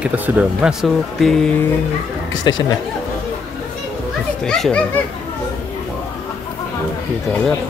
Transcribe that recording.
Kita sudah masuk di ke station ya. Ke station. Kita lihat.